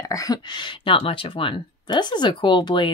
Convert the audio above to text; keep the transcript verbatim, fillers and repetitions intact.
There. Not much of one. This is a cool blaze.